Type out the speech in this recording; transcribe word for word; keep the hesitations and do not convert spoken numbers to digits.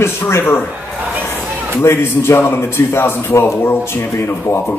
River. Ladies and gentlemen, the two thousand twelve World Champion of Guapo.